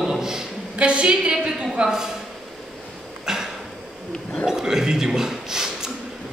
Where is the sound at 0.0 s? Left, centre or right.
Centre.